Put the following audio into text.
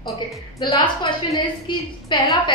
Okay, the last question is कि पहला।